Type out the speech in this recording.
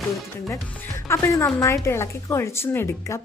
കൊടുത്തിട്ടുണ്ട്. അപ്പോൾ ഇത് നന്നായിട്ട് ഇളക്കി കുഴച്ചൊന്ന് എടുക്കുക.